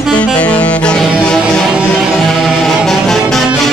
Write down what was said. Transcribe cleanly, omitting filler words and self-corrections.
(no speech)